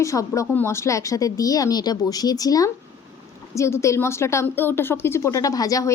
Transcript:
সব রকম মশলা একসাথে দিয়ে আমি এটা বসিয়েছিলাম। যেহেতু তেল মশলাটা ওটা সব কিছু পোটাটা ভাজা হয়ে।